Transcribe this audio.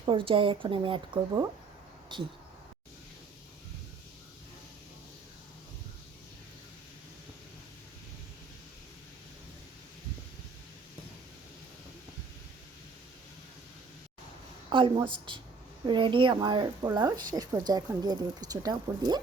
পর্যায়ে এখন আমি অ্যাড করব ঘি। অলমোস্ট রেডি আমার পোলাও। শেষ পর্যায়ে এখন দিয়ে দেবো কিছুটা উপর দিয়ে।